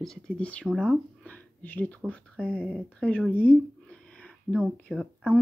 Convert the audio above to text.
Cette édition-là. Je les trouve très, très jolies. Donc,